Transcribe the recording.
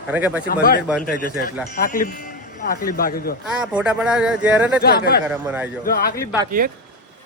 કારણ કે પછી મંદિર બંધ થઈ જશે એટલે. આ ક્લિપ બાકી જો. આ ફોટા પડા જ્યારે ને જો, કરે મને આવી. જો, આ ક્લિપ બાકી એક.